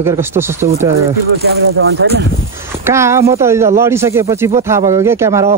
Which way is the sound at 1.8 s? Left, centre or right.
Right.